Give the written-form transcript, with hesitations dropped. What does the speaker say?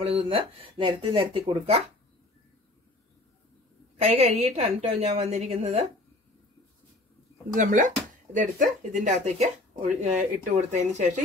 നമ്മളിതൊന്ന് നിരത്തി നിരത്തി കൊടുക്കുക. കൈ കഴുകിയിട്ടാണ് കേട്ടോ ഞാൻ വന്നിരിക്കുന്നത്. ഇത് നമ്മൾ ഇതെടുത്ത് ഇതിന്റെ അകത്തേക്ക് ഇട്ട് കൊടുത്തതിന് ശേഷം.